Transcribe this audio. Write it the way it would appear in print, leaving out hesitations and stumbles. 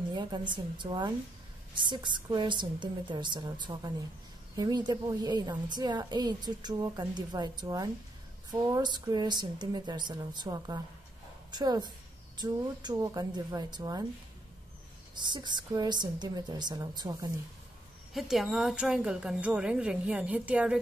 Nia kan sem chuan 6 square centimeters a lo chhuak a ni. Hemi te pawh hi a inang chiah a, 8 chu 2 a kan divide chuan 4 square centimeters a lo chhuak a, 12 chu 2 a kan divide chuan 6 square centimeters a lo chhuak a ni. Hetianga triangle kan draw reng reng hian hetia.